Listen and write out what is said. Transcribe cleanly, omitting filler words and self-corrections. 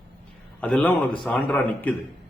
அதெல்லாம் உனக்கு சான்றா நிக்குது.